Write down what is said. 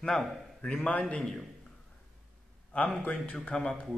Now, reminding you, I'm going to come up